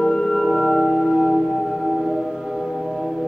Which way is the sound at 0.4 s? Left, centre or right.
Centre.